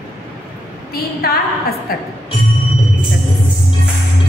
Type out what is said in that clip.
3 तार हस्तक।